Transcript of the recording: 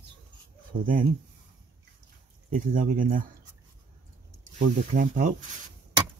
So then this is how we're gonna pull the clamp out.